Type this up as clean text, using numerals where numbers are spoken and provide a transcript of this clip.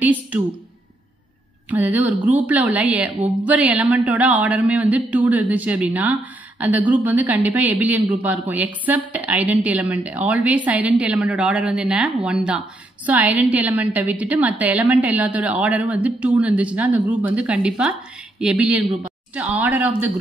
Is 2. அதாவது ஒரு குரூப்பில் உள்ள ஒவ்வொரு எலமெண்ட்டோட ஆர்டருமே வந்து 2 இருந்துச்சு அப்படின்னா அந்த குரூப் வந்து கண்டிப்பாக எபிலியன் குரூப்பாக இருக்கும், except identity element. Always identity எலமெண்ட்டோட order வந்து என்ன? 1 தான். ஸோ ஐடென்டி எலமெண்ட்டை விட்டுட்டு மற்ற எலமெண்ட் எல்லாத்தோட ஆர்டரும் வந்து 2ன்னு இருந்துச்சுன்னா அந்த குரூப் வந்து கண்டிப்பாக abelian group. Order of the